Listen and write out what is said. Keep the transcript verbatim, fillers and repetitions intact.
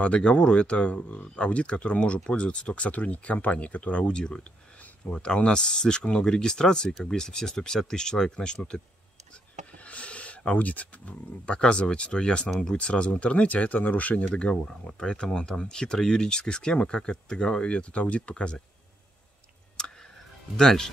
Договору это аудит, которым может пользоваться только сотрудники компании, которые аудируют. Вот. А у нас слишком много регистраций, как бы если все сто пятьдесят тысяч человек начнут этот аудит показывать, то ясно, он будет сразу в интернете, а это нарушение договора. Вот поэтому он там хитрая юридическая схема, как этот договор, этот аудит показать. Дальше.